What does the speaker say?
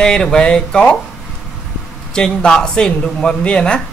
ដេរីវេកូចេញដកស៊ីនរូបមន្តវាណា។